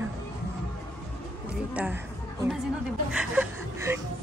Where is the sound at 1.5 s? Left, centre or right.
Centre.